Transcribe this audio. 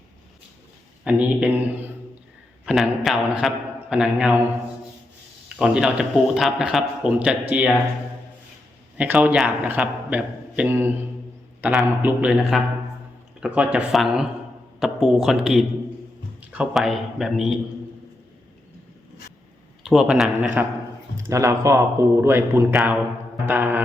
อันนี้เป็น ผนังเก่านะครับ ผนังเงา ก่อนที่เราจะปูทับนะครับ ผมจะเจีย ให้เข้าหยาบนะครับ แบบเป็น ตารางหมากรุกเลยนะครับ แล้วก็จะฝังตะปูคอนกรีต เข้าไปแบบนี้ ทั่วผนังนะครับ แล้วเราก็ปูด้วยปูนกาวตา